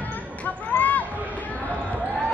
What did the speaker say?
Help her out.